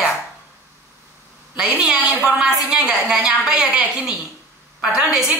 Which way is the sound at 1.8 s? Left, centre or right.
Centre.